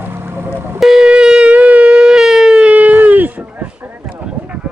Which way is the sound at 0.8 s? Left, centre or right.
Centre.